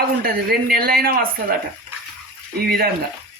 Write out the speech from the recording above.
బాగుంటుంది, 2 నెలలైనా వస్తుందట ఈ విధంగా.